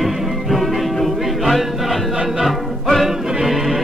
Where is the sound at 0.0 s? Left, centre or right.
Centre.